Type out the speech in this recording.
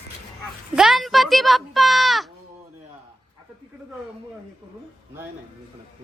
Ganpati Bappa. आता तिकडे हे करू. नाही नाही, इकडं.